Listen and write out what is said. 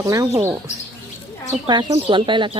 นางโห ชมป่าชมสวนไปละค่ะ